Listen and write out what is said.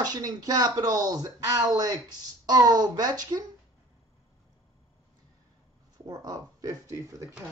Washington Capitals, Alex Ovechkin. 4 of 50 for the